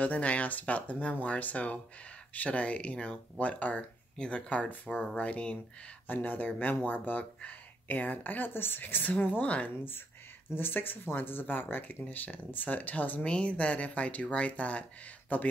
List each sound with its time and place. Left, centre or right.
0.0 s speech: left
6.0 s speech: left
8.5 s speech: left
9.4 s speech: left
10.5 s speech: left
13.2 s speech: left